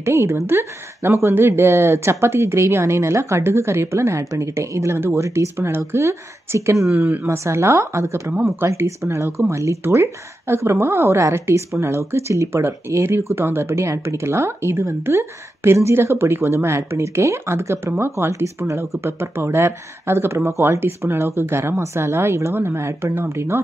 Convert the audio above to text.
இது வந்து நமக்கு வந்து சப்பாத்திக்கு கிரேவி ஆனதுனால கடுகு கறிவேப்பிலை நான் ஆட் பண்ணிக்கிட்டேன். இதில் வந்து 1 டீஸ்பூன் அளவுக்கு சிக்கன் மசாலா, அதுக்கப்புறமா 3/4 டீஸ்பூன் அளவுக்கு மல்லித்தூள், அதுக்கப்புறமா ஒரு 1/2 டீஸ்பூன் அளவுக்கு சில்லி பவுடர், எரிவுக்கு தகுந்தபடி ஆட் பண்ணிக்கலாம். இது வந்து பெருஞ்சீரக பொடி கொஞ்சமாக ஆட் பண்ணியிருக்கேன். அதுக்கப்புறமா 1/4 டீஸ்பூன் அளவுக்கு பெப்பர் பவுடர், அதுக்கப்புறமா 1/4 டீஸ்பூன் அளவுக்கு கரம் மசாலா. இவ்வளவும் நம்ம ஆட் பண்ணோம் அப்படின்னா.